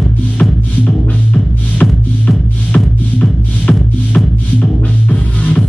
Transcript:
(no speech)